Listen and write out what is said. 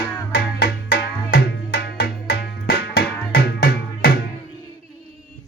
વહી જાય છે.